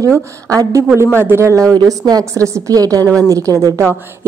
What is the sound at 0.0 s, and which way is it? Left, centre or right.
A woman's voice, right.